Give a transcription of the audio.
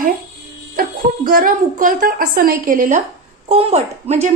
आहे. तर खूप गरम उकळतं असं नाही केलेलं, कोंबट म्हणजे.